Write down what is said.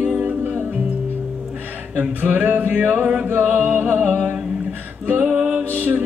And put up your guard. Love shouldn't.